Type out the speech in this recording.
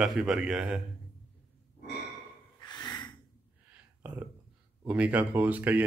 काफ़ी बढ़ गया है। और उमिका को उसका ये।